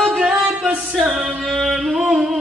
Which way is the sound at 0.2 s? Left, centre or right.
Right.